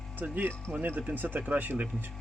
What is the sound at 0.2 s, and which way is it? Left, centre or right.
Speech, right.